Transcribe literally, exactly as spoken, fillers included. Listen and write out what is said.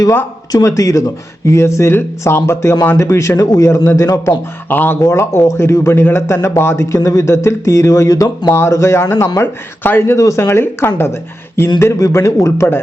ചുമത്തിയിരുന്നു. U എസിൽ സാമ്പത്തിക മാന്ദ്യ ഭീഷണി ഉയർന്നതിനൊപ്പം ആഗോള ഓഹരി വിപണികളെ തന്നെ ബാധിക്കുന്ന വിധത്തിൽ തീരുവ യുദ്ധം മാറുകയാണ് നമ്മൾ കഴിഞ്ഞ ദിവസങ്ങളിൽ കണ്ടത്. ഇന്ത്യൻ വിപണി ഉൾപ്പെടെ.